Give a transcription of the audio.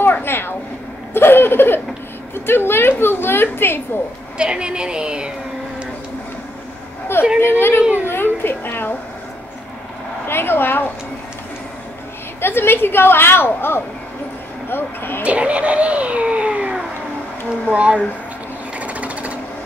Now. But they're little balloon people. Look, they're little balloon people. Ow. Can I go out? Doesn't make you go out. Oh. Okay.